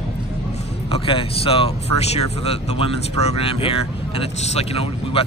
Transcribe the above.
Okay, so first year for the women's program here, and it's just like, you know, we got